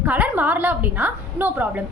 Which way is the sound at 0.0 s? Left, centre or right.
Right.